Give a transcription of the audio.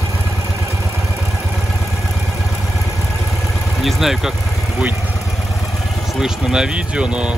Не знаю, как будет слышно на видео, но